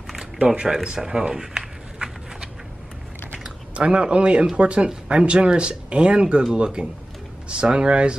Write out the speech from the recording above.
Don't try this at home. I'm not only important, I'm generous and good looking. Sunrise.